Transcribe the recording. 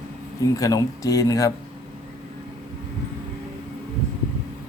กินขนมจีนครับ